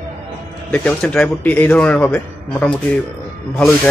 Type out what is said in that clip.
দেখতে পাচ্ছেন ট্রাইপডটি এই ধরনের হবে, মোটামুটি ভালোই।